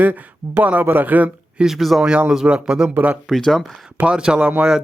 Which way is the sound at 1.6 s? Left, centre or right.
Centre.